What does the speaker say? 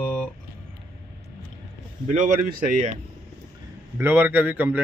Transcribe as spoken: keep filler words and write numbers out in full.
तो ब्लोवर भी सही है, ब्लोवर का भी कंप्लेंट।